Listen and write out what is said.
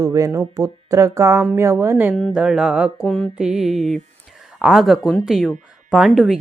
ಪುತ್ರ ಕಾಮ್ಯವನೆಂದಳ ಕುಂತಿ. ಆಗ ಕುಂತಿಯು ಪಾಂಡುವಿಗೆ.